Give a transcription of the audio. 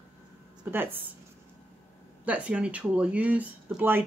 But that's the only tool I use. The blade